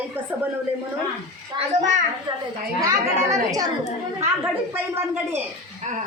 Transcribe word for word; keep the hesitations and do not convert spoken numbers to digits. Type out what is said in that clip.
कसं बनवलंय म्हणून. आजोबा, ह्या गड्याला विचारू. हा गडी पैलवान गडी आहे.